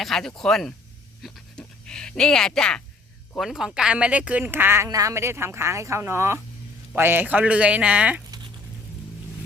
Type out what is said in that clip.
นะคะ ทุกคน นี่อ่ะจ้ะ ผลของการไม่ได้ขึ้นค้างนะ ไม่ได้ทำค้างให้เขาเนาะปล่อยให้เขาเลื้อยนะ